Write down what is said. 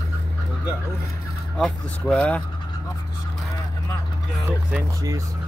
We'll go off the square. Off the square, and that will go 6 inches.